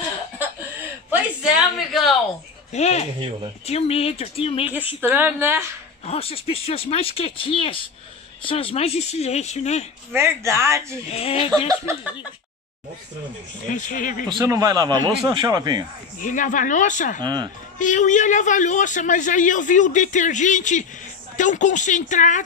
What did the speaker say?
Pois é, amigão. É. Rio, né? Tenho medo, tenho medo. Que estranho, né? Nossa, as pessoas mais quietinhas são as mais em silêncio, né? Verdade. É, Deus me livre. Você não vai lavar louça, Xaropinho? E lavar louça? Ah. Eu ia lavar louça, mas aí eu vi o detergente tão concentrado.